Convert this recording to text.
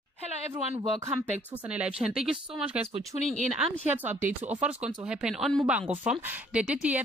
Hello everyone, welcome back to Sunny Live Channel. Thank you so much guys for tuning in. I'm here to update you of what is going to happen on Muvhango from the 30th.